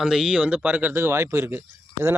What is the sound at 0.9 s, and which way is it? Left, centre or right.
Speech, right.